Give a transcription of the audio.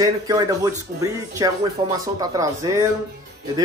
Que eu ainda vou descobrir, que alguma informação tá trazendo, entendeu?